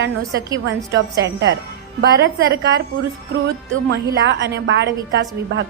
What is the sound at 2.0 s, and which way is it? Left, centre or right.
Speech, right.